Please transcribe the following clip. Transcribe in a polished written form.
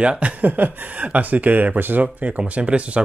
Así que, pues eso, como siempre, si os ha